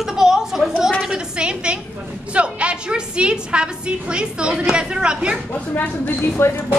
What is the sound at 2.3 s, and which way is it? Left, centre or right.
A woman's voice, centre.